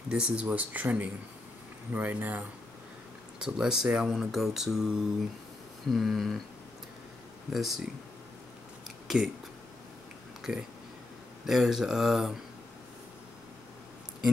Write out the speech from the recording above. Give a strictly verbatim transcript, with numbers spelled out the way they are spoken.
This is what's trending right now. So let's say I wanna go to, hmm, let's see, Kick. Okay, there's uh.